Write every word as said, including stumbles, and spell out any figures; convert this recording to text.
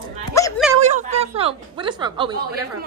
Wait, man, where your fit from? Where this from? Oh, wait, where that from?